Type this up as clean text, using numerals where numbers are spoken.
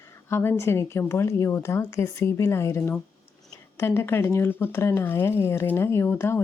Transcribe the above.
അവൻ ജനിക്കുമ്പോൾ യൂദാ കെസീബിലായിരുന്നു. തന്റെ കടിഞ്ഞൂൽപുത്രനായ ഏറിന് യൂദാ.